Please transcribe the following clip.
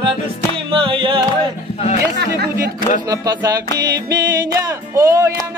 Радость ты моя, если будет грустно, позови меня. Ой, она.